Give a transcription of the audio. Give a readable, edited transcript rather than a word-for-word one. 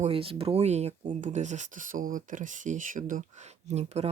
Зброї, яку буде застосовувати Росія щодо Дніпра.